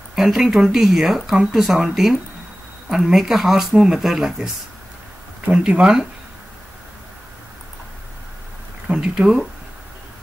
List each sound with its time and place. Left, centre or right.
0.1 s speech: centre
5.5 s speech: centre
8.8 s speech: centre